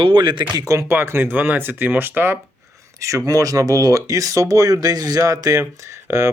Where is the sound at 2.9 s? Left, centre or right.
Right.